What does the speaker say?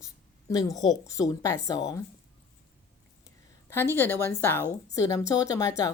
16082 ท่านที่เกิดในวันเสาร์สื่อนำโชคจะมาจาก